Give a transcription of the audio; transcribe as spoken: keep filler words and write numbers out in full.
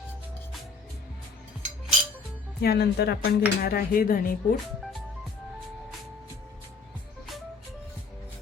यानंतर आपण घेणार आहे धणेपूड.